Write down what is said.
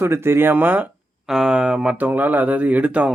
தெரியாமல் மற்றவங்களால், அதாவது எடுத்தவங்க.